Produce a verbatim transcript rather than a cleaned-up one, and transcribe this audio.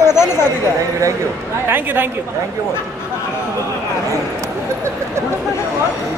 बता ना शादी का। Thank you thank you Thank you thank you. Thank you.